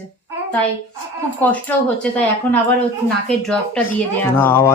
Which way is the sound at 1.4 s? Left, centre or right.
Centre.